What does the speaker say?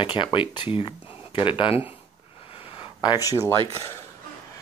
I can't wait to get it done. I actually like